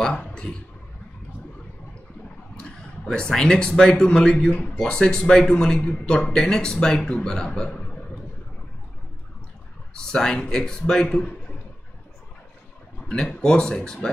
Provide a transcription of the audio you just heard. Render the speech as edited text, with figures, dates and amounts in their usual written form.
હોવાથી. હવે sine x by two મળી ગયું, cos x by two મળી ગયું, તો ten x by two બરાબર sine x by two અને કોસ એક્સ by.